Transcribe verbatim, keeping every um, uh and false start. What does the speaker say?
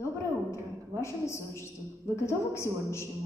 Доброе утро, Ваше Высочество. Вы готовы к сегодняшнему?